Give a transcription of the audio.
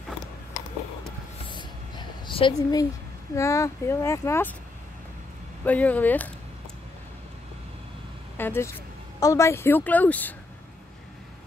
Centimeter, nou, heel erg naast. Bij Jurre weer. En het is allebei heel close.